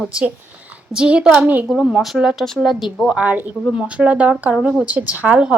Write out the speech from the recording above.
হচ্ছে যেহেতু আমি এগুলো মশলা টশলা দিব, আর এগুলো মশলা দেওয়ার কারণে হচ্ছে ঝাল হবে।